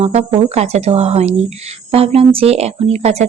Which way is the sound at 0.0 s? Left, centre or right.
Right.